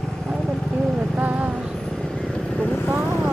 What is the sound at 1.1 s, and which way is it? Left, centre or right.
Vehicle, right.